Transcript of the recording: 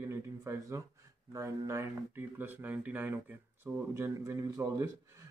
And 18 5 is 990 plus 99. Okay, so when we'll solve this,